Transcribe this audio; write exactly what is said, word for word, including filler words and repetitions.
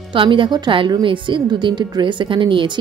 তো আমি দেখো ট্রায়াল রুমে এসেছি, দু তিনটে ড্রেস এখানে নিয়েছি।